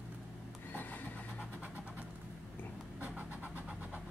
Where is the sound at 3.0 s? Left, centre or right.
Right.